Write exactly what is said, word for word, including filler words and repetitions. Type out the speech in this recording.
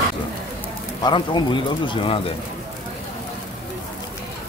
바람 조금 부니까 엄청 시원하대.